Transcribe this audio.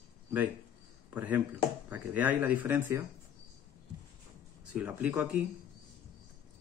¿Veis? Por ejemplo, para que veáis la diferencia, si lo aplico aquí,